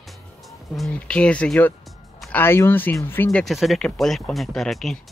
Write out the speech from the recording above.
Qué sé yo, hay un sinfín de accesorios que puedes conectar aquí.